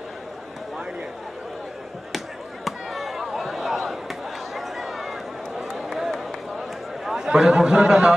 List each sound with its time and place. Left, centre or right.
2.1 s chop: centre
4.6 s a sound: centre
5.8 s run: centre
7.2 s speech: centre